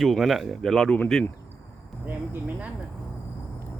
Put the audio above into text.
อยู่งั้นอ่ะเดี๋ยวรอดูมันดิ้น แรงมันกินไม่นั่นนะ